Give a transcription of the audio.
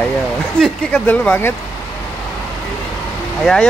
Ayo. Iki kendel banget. Ayo ayo.